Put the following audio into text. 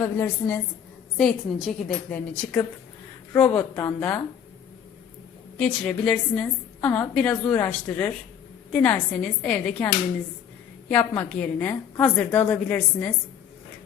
Yapabilirsiniz. Zeytinin çekirdeklerini çıkıp robottan da geçirebilirsiniz. Ama biraz uğraştırır. Dilerseniz evde kendiniz yapmak yerine hazırda alabilirsiniz.